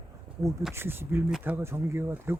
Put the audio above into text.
571m가 전개가 되고.